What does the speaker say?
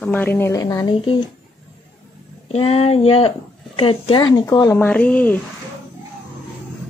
Lemari Lek Nani iki. Ya gadah niku lemari.